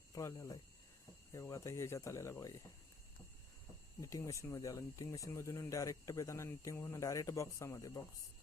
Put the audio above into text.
आलेला आहे. हे बघा, आता हे ह्याच्यात आलेला बघा, हे निटिंग मशीनमध्ये आला. निटिंग मशीनमधून डायरेक्ट बेदाना निटिंग होऊन डायरेक्ट बॉक्सामध्ये बॉक्स.